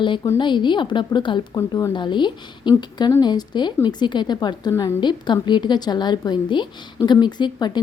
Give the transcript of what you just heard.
లేకుండా ఇది అప్పుడప్పుడు కలుపుకుంటూ ఉండాలి. ఇంక ఇక్కడ నేస్తే మిక్సీకి అయితే పడుతున్నాండి. కంప్లీట్గా చల్లారిపోయింది. ఇంకా మిక్సీకి పట్టిన.